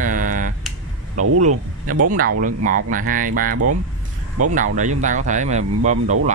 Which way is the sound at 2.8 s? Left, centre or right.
Right.